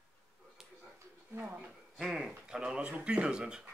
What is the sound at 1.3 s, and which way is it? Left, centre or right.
Speech, right.